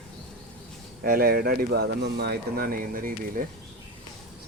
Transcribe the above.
ഇലയുടെ അടിഭാഗം നന്നായിട്ട് നനയുന്ന രീതിയിൽ.